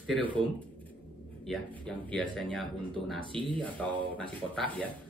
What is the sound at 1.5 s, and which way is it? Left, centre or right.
Speech, centre.